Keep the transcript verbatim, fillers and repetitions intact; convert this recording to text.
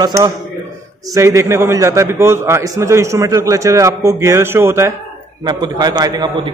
सा सही देखने को मिल जाता है, because इसमें जो इंस्ट्रूमेंटल क्लस्टर है आपको गियर शो होता है। मैं आपको दिखाया तो I think आपको।